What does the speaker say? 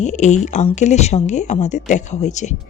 এই আঙ্কেলের সঙ্গে আমাদের দেখা হয়েছে।